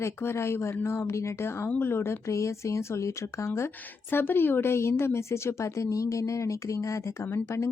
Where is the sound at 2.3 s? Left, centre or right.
Left.